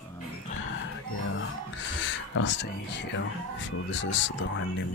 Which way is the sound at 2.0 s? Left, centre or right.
Left.